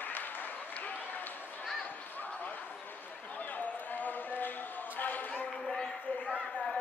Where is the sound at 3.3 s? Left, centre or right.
Left.